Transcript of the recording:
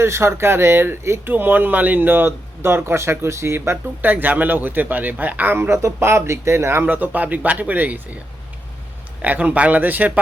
সরকারের একটু মন মালিন্য, দর কষাকষি বা টুকটাক ঝামেলা হতে পারে। ভাই আমরা তো পাবলিক, তাই না? আমরা তো পাবলিক বাটে পড়ে গেছি। এখন বাংলাদেশের।